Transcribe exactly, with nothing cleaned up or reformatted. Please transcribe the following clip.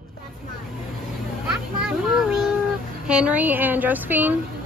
That's mine. That's mine, Mommy. Henry and Josephine.